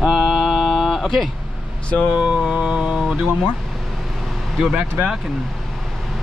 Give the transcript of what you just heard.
Okay, so we'll do one more. Do it back to back and.